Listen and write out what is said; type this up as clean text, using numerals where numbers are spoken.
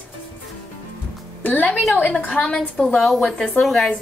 Let me know in the comments below what this little guy's